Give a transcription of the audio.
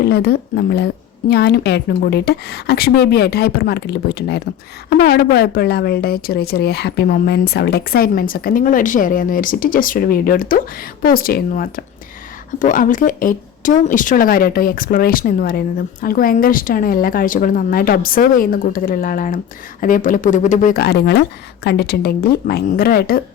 ഉള്ളത് നമ്മൾ ഞാനും ഏട്ടനും കൂടിയിട്ട് അക്ഷു ബേബിയായിട്ട് ഹൈപ്പർ മാർക്കറ്റിൽ പോയിട്ടുണ്ടായിരുന്നു. അപ്പോൾ അവിടെ പോയപ്പോൾ അവളുടെ ചെറിയ ചെറിയ ഹാപ്പി മൊമെൻറ്റ്സ്, അവളുടെ എക്സൈറ്റ്മെൻറ്റ്സ് ഒക്കെ നിങ്ങളുമായിട്ട് ഷെയർ ചെയ്യാമെന്ന് വിചാരിച്ചിട്ട് ജസ്റ്റ് ഒരു വീഡിയോ എടുത്തു പോസ്റ്റ് ചെയ്യുന്നു മാത്രം. അപ്പോൾ അവൾക്ക് ഏറ്റവും ഇഷ്ടമുള്ള കാര്യം കേട്ടോ ഈ എക്സ്പ്ലോറേഷൻ എന്ന് പറയുന്നത്. അവൾക്ക് ഭയങ്കര ഇഷ്ടമാണ് എല്ലാ കാഴ്ചകളും നന്നായിട്ട് ഒബ്സർവ് ചെയ്യുന്ന കൂട്ടത്തിലുള്ള ആളാണ്. അതേപോലെ പുതിയ പുതിയ പുതിയ കാര്യങ്ങൾ കണ്ടിട്ടുണ്ടെങ്കിൽ ഭയങ്കരമായിട്ട്.